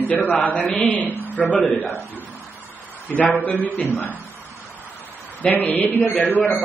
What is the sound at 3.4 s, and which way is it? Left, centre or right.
Speech, left.